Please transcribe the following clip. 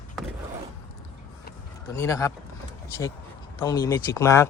ตัวนี้นะครับ เช็คต้องมี Magic Mark.